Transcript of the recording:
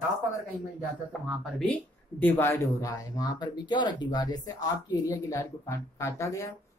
अगर कहीं मिल जाता है तो वहां पर भी डिवाइड हो रहा है, वहां पर भी क्या हो रहा है, डिवाइड। जैसे आपकी एरिया की लहर को काटा गया।